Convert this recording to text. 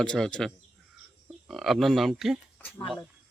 আচ্ছা আচ্ছা, আপনার নামটি? মালতী।